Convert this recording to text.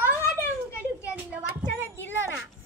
আমাদের মুখে ঢুকিয়ে নিল, বাচ্চাদের দিল না।